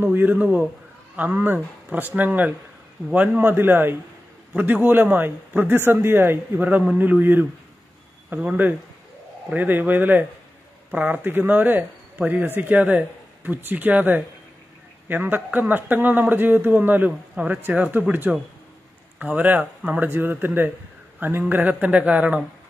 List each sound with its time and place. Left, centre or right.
0.0 s speech: right
9.5 s speech: right
20.1 s speech: right